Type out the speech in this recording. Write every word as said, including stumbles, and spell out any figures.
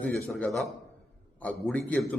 చేశారు కదా, ఆ గుడికి వెళ్తున్న.